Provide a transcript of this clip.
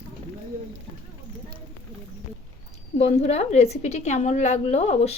বন্ধুরা, রেসিপিটি কেমন লাগলো অবশ্যই।